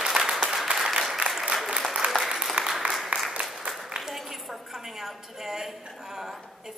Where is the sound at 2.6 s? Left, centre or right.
Right.